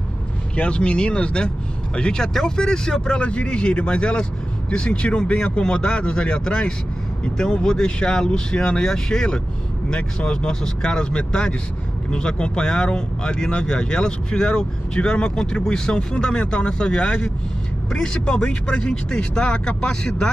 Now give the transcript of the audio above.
Que as meninas, né? A gente até ofereceu para elas dirigirem, mas elas se sentiram bem acomodadas ali atrás. Então eu vou deixar a Luciana e a Sheila, né, que são as nossas caras metades, que nos acompanharam ali na viagem. Elas tiveram uma contribuição fundamental nessa viagem, principalmente para a gente testar a capacidade.